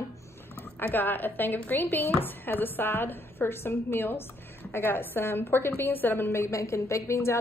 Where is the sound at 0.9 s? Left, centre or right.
Left.